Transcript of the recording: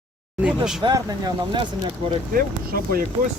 Буде звернення на внесення коректив, щоб якось.